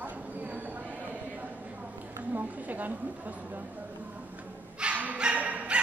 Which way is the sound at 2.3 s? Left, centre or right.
Right.